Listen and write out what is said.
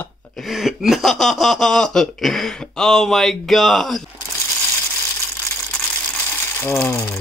No! Oh my god! Oh.